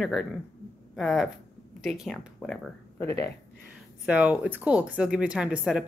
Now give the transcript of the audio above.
Kindergarten, day camp, whatever, for the day. So it's cool because they'll give me time to set up.